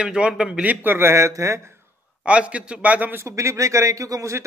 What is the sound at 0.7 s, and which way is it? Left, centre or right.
Speech, right.